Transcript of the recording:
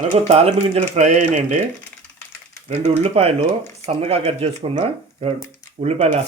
మనకు తాలింపు గింజలు ఫ్రై అయినాయండి. 2 ఉల్లిపాయలు సన్నగా కట్ చేసుకున్న ఉల్లిపాయలు.